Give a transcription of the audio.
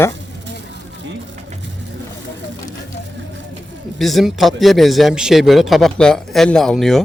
Bizim tatlıya benzeyen bir şey, böyle tabakla elle alınıyor.